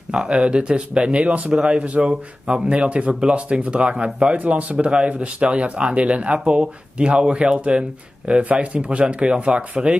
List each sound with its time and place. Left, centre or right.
0.1 s speech: centre